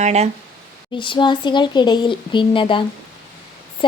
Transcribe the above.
വിശ്വാസികൾക്കിടയിൽ ഭിന്നത.